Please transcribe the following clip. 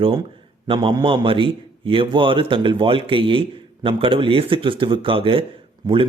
நம் அம்மா மரி எவ்வாறு தங்கள் வாழ்க்கையை நம் கடவுள் இயேசு கிறிஸ்துவுக்காக முழு.